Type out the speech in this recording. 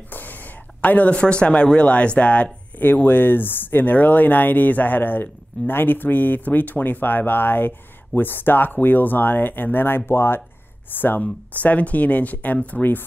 I know the first time I realized that, it was in the early 90s. I had a 93 325i with stock wheels on it, and then I bought some 17-inch M3